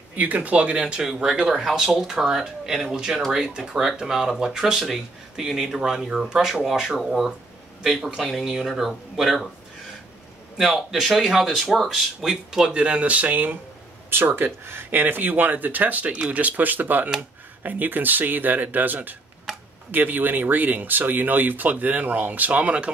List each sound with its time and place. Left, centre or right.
0.1 s speech: right; by 9.5 s centre
10.6 s speech: centre
12.7 s speech: right
14.1 s speech: right